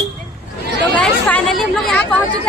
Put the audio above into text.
तो guys finally हम लोग यहाँ पहुँच चुके।